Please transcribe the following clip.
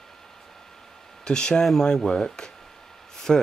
To share my work, first.